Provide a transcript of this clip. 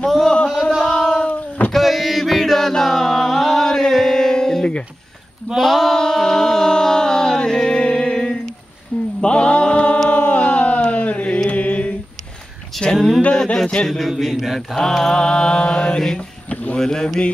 ಮೋಹದ ಕೈ ಬಿಡಲಾರೆ, ಎಲ್ಲಿಗೆ? ಬಾರೆ ಬಾರೆ ಚಂದದ ಚೆಲುವಿನ ಧಾರೆ ಒಲವಿ.